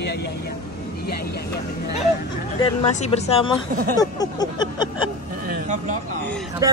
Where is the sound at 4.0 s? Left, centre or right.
Centre.